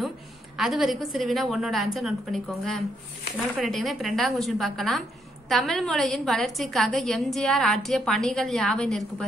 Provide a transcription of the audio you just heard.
அது வரைக்கும் சிறுவினா 1ஓட answer note பண்ணிக்கோங்க. நோட் பண்ணிட்டீங்கன்னா இப்ப ரெண்டாவது கொஸ்டின் பார்க்கலாம். தமிழ் மொழியின் வளர்ச்சிக்காக எம்ஜிஆர் ஆற்றிய பணிகள் யாவை இருக்கு.